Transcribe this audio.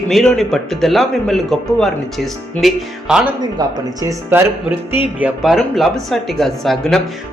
మీలోని పట్టుదల మిమ్మల్ని గొప్పవారిని చేస్తుంది. ఆనందంగా పనిచేస్తారు. వృత్తి వ్యాపారం లాభసాటిగా సాగున.